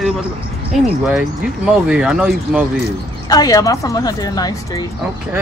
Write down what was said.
Anyway, you from over here. I know you from over here. Oh yeah, I'm from 109th Street. Okay.